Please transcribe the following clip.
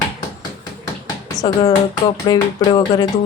सगळं कपडे बिपडे वगैरे.